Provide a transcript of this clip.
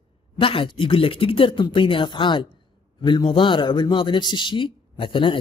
بعد يقول لك تقدر تنطيني أفعال بالمضارع وبالماضي نفس الشيء؟ مثلا.